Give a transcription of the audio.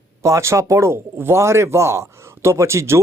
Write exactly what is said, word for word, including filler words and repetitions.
પાછા પડો, વાહ રે વાહ. તો પછી જો.